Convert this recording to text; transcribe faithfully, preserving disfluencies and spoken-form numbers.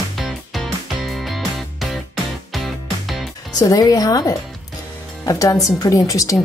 So there you have it. I've done some pretty interesting